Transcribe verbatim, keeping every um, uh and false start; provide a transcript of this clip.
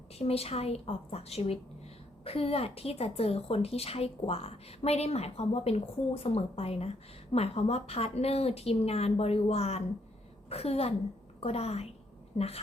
ที่ไม่ใช่ออกจากชีวิต เพื่อที่จะเจอคนที่ใช่กว่า ไม่ได้หมายความว่าเป็นคู่เสมอไปนะ หมายความว่า partner ทีมงานบริวาร เพื่อนก็ได้นะคะ